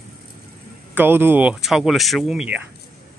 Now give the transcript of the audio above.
高度超过了15米啊。